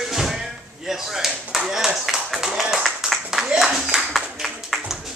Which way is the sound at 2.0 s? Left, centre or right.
Centre.